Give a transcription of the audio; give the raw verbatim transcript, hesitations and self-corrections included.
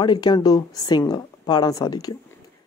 What it can do? Sing, പാടാൻ സാധിക്കും.